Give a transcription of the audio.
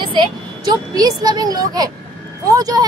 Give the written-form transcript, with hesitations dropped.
से जो peace loving लोग हैं वो जो है।